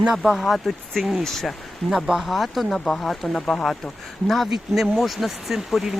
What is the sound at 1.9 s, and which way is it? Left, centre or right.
Speech, centre.